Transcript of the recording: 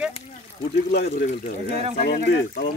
পুঁটিগুলো আগে ধরে ফেলতে হবে। চালন দিয়ে।